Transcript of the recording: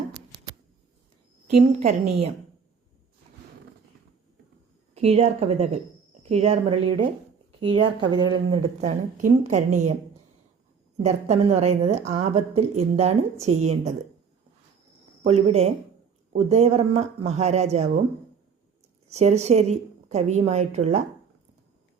Kim കരണീയം. കീഴാർ കവിതകൾ, കീഴാർ മുരളിയുടെ കീഴാർ കവിതകളിൽ നിന്നെടുത്താണ് കിം കരണീയം. ഇതിന്റെ അർത്ഥമെന്ന് പറയുന്നത് ആപത്തിൽ എന്താണ് ചെയ്യേണ്ടത്. അപ്പോൾ ഇവിടെ ഉദയവർമ്മ മഹാരാജാവും ചെറുശ്ശേരി കവിയുമായിട്ടുള്ള